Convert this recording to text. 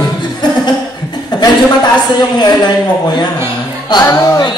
Medyo mataas na yung hairline mo, kuya, ha? Oo.